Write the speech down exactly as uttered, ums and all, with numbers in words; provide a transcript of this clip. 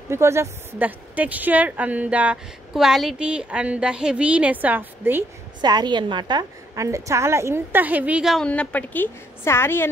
Because of the texture and the quality and the heaviness of the saree అనమాట. And చాలా ఇంత హెవీగా ఉన్నప్పటికీ శారీ.